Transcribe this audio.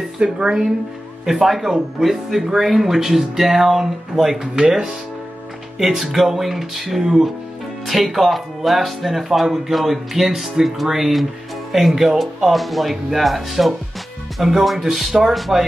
The grain, if I go with the grain, which is down like this, it's going to take off less than if I would go against the grain and go up like that. So I'm going to start by